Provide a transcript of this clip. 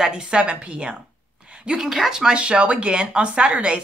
At 7 p.m. You can catch my show again on Saturdays.